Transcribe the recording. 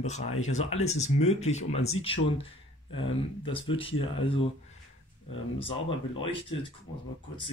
Bereich. Also alles ist möglich und man sieht schon, das wird hier also sauber beleuchtet. Gucken wir uns mal kurz.